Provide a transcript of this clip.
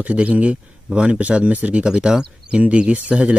देखेंगे भवानी प्रसाद मिश्र की कविता हिंदी की सहज।